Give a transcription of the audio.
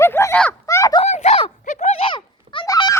백크로즈! 아, 도망쳐! 백크로즈! 안 돼!